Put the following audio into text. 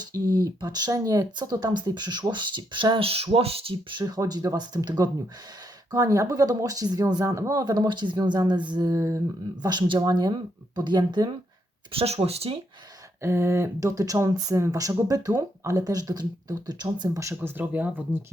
I patrzenie, co to tam z tej przeszłości przychodzi do Was w tym tygodniu. Kochani, albo wiadomości związane z Waszym działaniem podjętym w przeszłości, dotyczącym Waszego bytu, ale też dotyczącym Waszego zdrowia, wodniki.